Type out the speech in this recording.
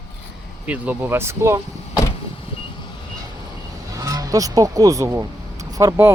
Під лобове скло. Тож по кузову. Фарбована.